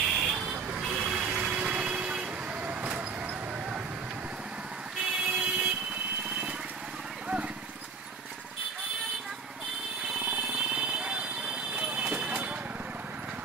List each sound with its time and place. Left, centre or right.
0.0 s vehicle: centre; by 3.0 s right
5.0 s vehicle: right
10.7 s alarm: centre
11.7 s a sound: right